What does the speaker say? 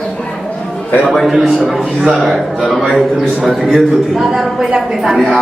जनाबाईची विश्रांतीची जागा आहे. जनाबाई इथं विश्रांती घेत होती आणि.